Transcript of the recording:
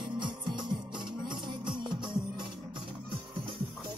नाचायला तो माझा दिलबर.